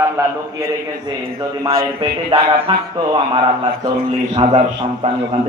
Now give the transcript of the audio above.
আল্লাহ লুকিয়ে রেখেছে। যদি মায়ের পেটে জায়গা থাকতো আমার আল্লাহ 40,000 সন্তান ওখান।